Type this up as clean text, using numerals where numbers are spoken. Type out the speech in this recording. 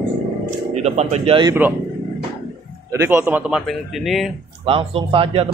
Di depan PJI, bro. Jadi kalau teman-teman pengen sini, langsung saja.